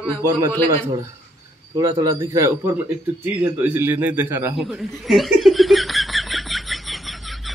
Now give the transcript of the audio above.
ऊपर में थोड़ा थोड़ा थोड़ा थोड़ा दिख रहा है, ऊपर में एक तो चीज है तो इसलिए नहीं दिखा रहा हूँ।